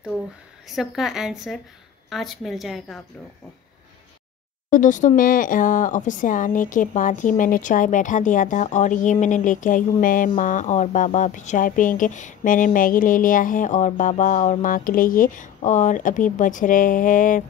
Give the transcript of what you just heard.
तो सबका आंसर आज मिल जाएगा आप लोगों को। तो दोस्तों मैं ऑफिस से आने के बाद ही मैंने चाय बैठा दिया था और ये मैंने लेके आई हूँ। मैं, माँ और बाबा अभी चाय पियेंगे। मैंने मैगी ले लिया है और बाबा और माँ के लिए ये। और अभी बज रहे हैं।